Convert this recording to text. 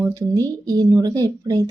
అవుతుంది. ఈ నురగ ఎప్పుడైతే.